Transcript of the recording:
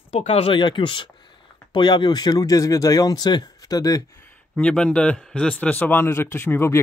Pokażę, jak już pojawią się ludzie zwiedzający. Wtedy nie będę zestresowany, że ktoś mi w obiektyw.